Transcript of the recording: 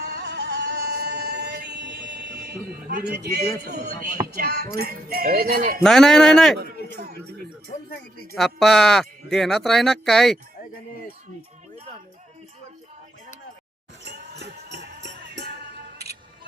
नाही नाही नाही नाही, आप्पा देण्यात राही ना काय.